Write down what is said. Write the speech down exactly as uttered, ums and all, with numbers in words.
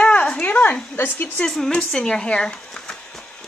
Yeah, hold on. Let's get this mousse in your hair.